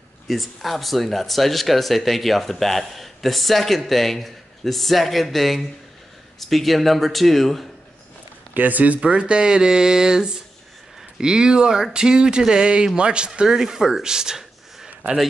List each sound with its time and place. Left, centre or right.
0.3 s speech: centre
8.5 s speech: right; by 15.2 s centre